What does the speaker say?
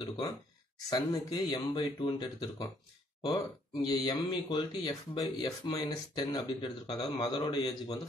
எடுத்திருக்கோம், சன்னுக்கு M by டூன்ட்டு எடுத்திருக்கோம். இப்போது இங்கே m equal to F by F minus 10 அப்படின்ட்டு எடுத்திருக்கோம். அதாவது மதரோட ஏஜுக்கு வந்து.